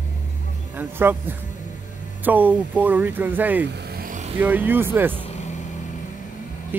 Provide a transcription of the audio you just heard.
And Trump told Puerto Ricans, hey, you're useless. He